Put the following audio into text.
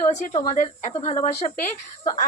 হয়েছি তোমাদের এত ভালোবাসা পেয়ে। তো।